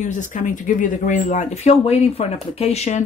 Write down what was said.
News is coming to give you the green light. If you're waiting for an application,